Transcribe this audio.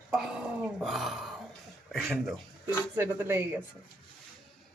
এখানে দাও। এটাতে লেগে গেছে।